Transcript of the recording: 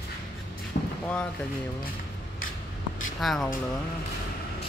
Quá trời nhiều luôn, tha hồ lựa luôn.